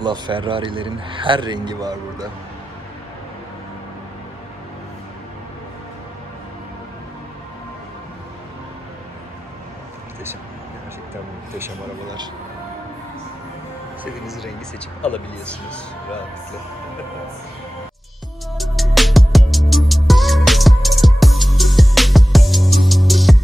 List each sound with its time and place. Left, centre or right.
0.0 s a man's voice: centre
11.5 s a man's voice: centre
14.0 s speech: centre
18.6 s music: centre